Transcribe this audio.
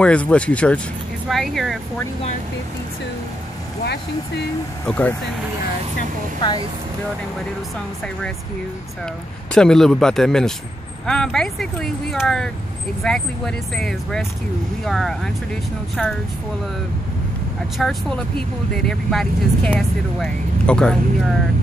Where is Rescue Church? It's right here at 4152 Washington. Okay. It's in the Temple of Christ building, but it'll soon say Rescue. So tell me a little bit about that ministry. Basically, we are exactly what it says, Rescue. We are an untraditional church full of people that everybody just casted away. Okay. You know, we are.